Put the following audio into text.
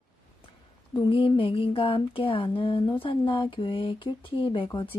농인 맹인과 함께하는 호산나 교회 큐티 매거진.